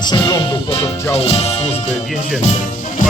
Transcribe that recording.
Przeglądu pododdziałów Służby Więziennej.